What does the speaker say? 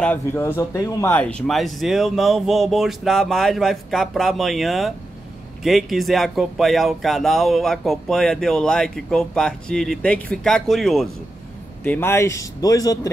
Maravilhoso, eu tenho mais, mas eu não vou mostrar mais, vai ficar para amanhã. Quem quiser acompanhar o canal, acompanha, dê o like, compartilhe, tem que ficar curioso. Tem mais dois ou três.